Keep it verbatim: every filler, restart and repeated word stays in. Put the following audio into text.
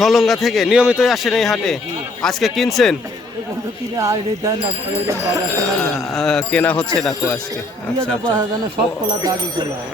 সলঙ্গা থেকে নিয়মিতই আসেন এই হাটে। আজকে কিনছেন? আহ, কেনা হচ্ছে না কো আজকে? আচ্ছা, আচ্ছা। সব কলা দাবি কলা।